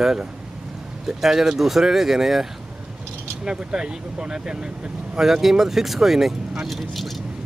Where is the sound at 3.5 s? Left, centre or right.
Centre.